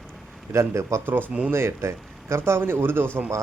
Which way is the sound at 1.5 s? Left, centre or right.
Right.